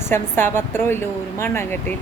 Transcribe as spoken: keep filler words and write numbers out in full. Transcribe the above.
പ്രശംസാപത്രവും ഇല്ല, ഒരു മണ്ണാങ്കട്ടിയില്ല.